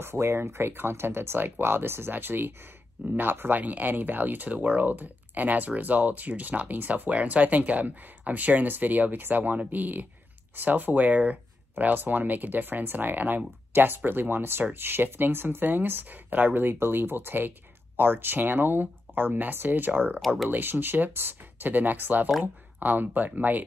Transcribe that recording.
Self-aware and create content that's like, wow, this is actually not providing any value to the world. And as a result, you're just not being self-aware. And so I think I'm sharing this video because I want to be self-aware, but I also want to make a difference. And I desperately want to start shifting some things that I really believe will take our channel, our message, our relationships to the next level, but might